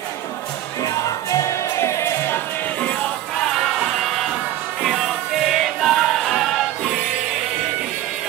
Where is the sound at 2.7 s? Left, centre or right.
Centre.